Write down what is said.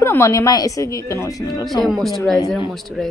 ꯄꯨꯝꯅꯃꯛꯅꯦ ꯃꯥꯏ ꯑꯁꯤꯒꯤ ꯀꯩꯅꯣꯁꯤꯅ ꯂꯣꯏ ꯁꯦ ꯃꯣꯏꯁꯆꯔꯥꯏꯖꯔ, ꯃꯣꯏꯁꯆꯔꯥꯏꯖꯔ꯫